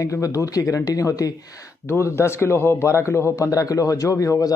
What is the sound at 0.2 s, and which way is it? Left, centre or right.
A man's voice, left.